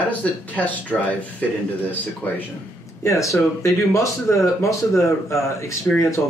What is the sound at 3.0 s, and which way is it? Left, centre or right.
Speech, left.